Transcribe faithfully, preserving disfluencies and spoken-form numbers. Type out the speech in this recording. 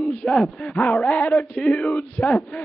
uh, our attitudes, uh,